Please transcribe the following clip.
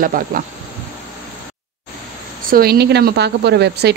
பார்க்கலாம். ஸோ இன்றைக்கி நம்ம பார்க்க போகிற வெப்சைட்.